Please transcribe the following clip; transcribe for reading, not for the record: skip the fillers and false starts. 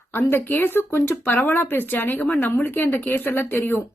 அந்த கேஸ் கொஞ்சம் பரவலா பேசுச்சு. அநேகமா நம்மளுக்கே அந்த கேஸ் எல்லாம் தெரியும்.